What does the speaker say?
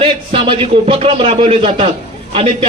अनेक सामाजिक उपक्रम राबवले जातात आणि त्या.